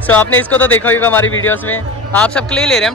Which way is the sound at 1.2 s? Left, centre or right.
Left.